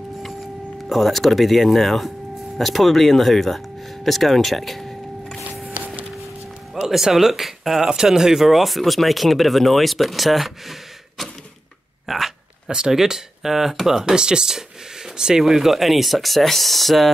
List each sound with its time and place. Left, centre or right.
0.8 s speech: centre
5.7 s a sound: right
6.7 s speech: centre